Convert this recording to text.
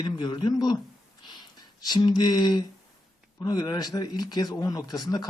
Benim gördüğüm bu. Şimdi buna göre araçlar ilk kez O noktasında.